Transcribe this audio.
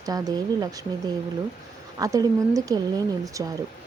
జ్యేష్ఠాదేవి, లక్ష్మీదేవులు అతడి ముందుకెళ్ళి నిలిచారు.